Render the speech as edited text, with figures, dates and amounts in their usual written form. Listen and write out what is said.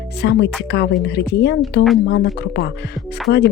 Самий цікавий інгредієнт – то манна крупа. В складі